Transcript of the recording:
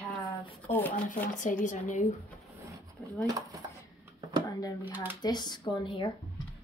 Have, oh, and I forgot to say these are new, by the way. And then we have this gun here.